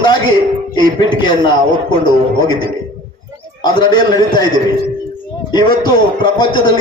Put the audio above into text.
ಒಂದಾಗಿ ಈ ಪೀಠಿಕೆಯನ್ನ ಓದ್ಕೊಂಡು ಹೋಗಿದ್ದೀವಿ. ಅದರ ಅಡಿಯಲ್ಲಿ ನಡೀತಾ ಇದ್ದೀವಿ. ಇವತ್ತು ಪ್ರಪಂಚದಲ್ಲಿ.